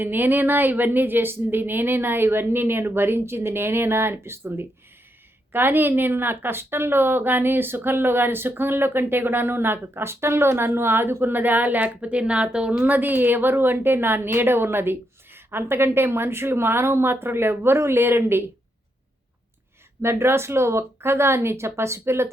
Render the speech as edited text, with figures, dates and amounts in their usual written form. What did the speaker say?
నేనేనా ఇవన్నీ చేసింది, నేనేనా ఇవన్నీ నేను భరించింది, నేనేనా అనిపిస్తుంది. కానీ నేను నా కష్టంలో కానీ సుఖంలో కానీ, సుఖంలో కంటే కూడాను నాకు కష్టంలో నన్ను ఆదుకున్నదా లేకపోతే నాతో ఉన్నది ఎవరు అంటే నా నీడ ఉన్నది. అంతకంటే మనుషులు మానవ మాత్రలు ఎవ్వరూ లేరండి. మద్రాసులో ఒక్కదాన్ని పసిపిల్లతో.